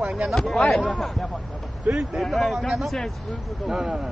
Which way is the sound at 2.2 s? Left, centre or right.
Centre.